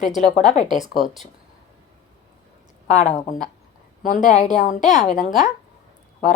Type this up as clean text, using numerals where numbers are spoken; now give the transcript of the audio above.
ఫ్రిడ్జ్లో కూడా పెట్టేసుకోవచ్చు పాడవకుండా. ముందే ఐడియా ఉంటే ఆ విధంగా.